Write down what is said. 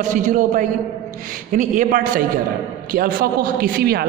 Velocity zero हो पाएगी। यानी ए पार्ट सही कह रहा है कि अल्फा को किसी भी हालत।